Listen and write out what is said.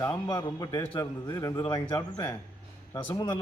சாம்பார் ரொம்ப டேஸ்ட்டாக இருந்தது. 2 தடவை வாங்கி சாப்பிட்டுட்டேன். ரசமும் நல்லா.